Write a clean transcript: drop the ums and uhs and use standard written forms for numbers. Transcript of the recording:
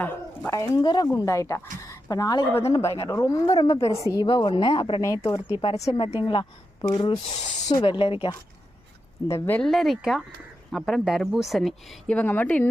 பயங்கர குண்டாயிட்டா. இப்போ நாளைக்கு பார்த்தோன்னா பயங்கர ரொம்ப ரொம்ப பெருசு. இவ ஒன்று. அப்புறம் நேற்று ஒருத்தி பறிச்சேன் பார்த்தீங்களா, பெருசு வெள்ளரிக்காய். இந்த வெள்ளரிக்காய் அப்புறம் தர்பூசணி, இவங்க மட்டும்.